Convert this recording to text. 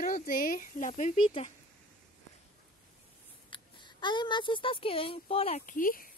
De la pepita. Además, estas que ven por aquí.